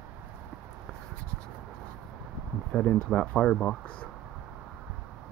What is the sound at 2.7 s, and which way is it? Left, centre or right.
Speech, centre.